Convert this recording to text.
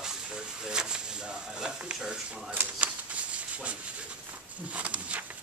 The church there, and I left the church when I was 23.